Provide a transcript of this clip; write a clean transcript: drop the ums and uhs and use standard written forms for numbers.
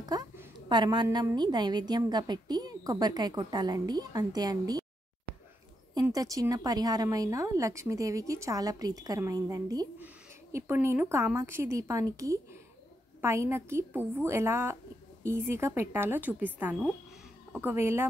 పరమాన్నంని నైవేద్యంగా పెట్టి కొబ్బరికాయ కొట్టాలండి. అంతే అండి. ఎంత చిన్న పరిహారమైనా లక్ష్మీదేవికి చాలా ప్రీతికరమైందండి. ఇప్పుడు నేను కామాక్షి దీపానికి పైనకి పువ్వు ఎలా ఈజీగా పెట్టాలో చూపిస్తాను. ఒకవేళ